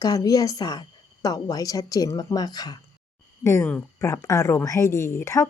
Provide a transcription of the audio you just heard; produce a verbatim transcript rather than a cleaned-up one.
การวิทยาศาสตร์ตอบไว้ชัดเจนมากๆค่ะ หนึ่ง. ปรับอารมณ์ให้ดีเท่า